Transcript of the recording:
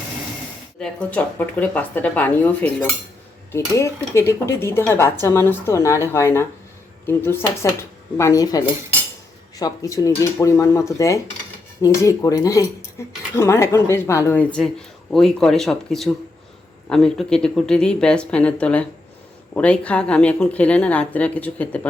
দেখো চটপট করে পাস্তাটা বানিয়েও ফেললো। কেটে একটু কেটে কুটে দিতে হয়, বাচ্চা মানুষ তো, নাহলে হয় না। কিন্তু স্যাট স্যাট বানিয়ে ফেলে, সব কিছু নিজেই পরিমাণ মতো দেয়, নিজেই করে নেয়। আমার এখন বেশ ভালো হয়েছে, ওই করে সব কিছু। আমি একটু কেটে কুটে দিই, ব্যাস ফ্যানের তলায় ওরাই খাক। আমি এখন খেলে না রাত্রে কিছু খেতে পারব।